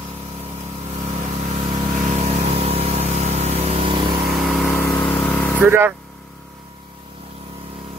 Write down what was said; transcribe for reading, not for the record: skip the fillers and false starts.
Screwdriver.